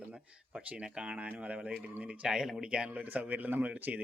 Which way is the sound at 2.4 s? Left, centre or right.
Centre.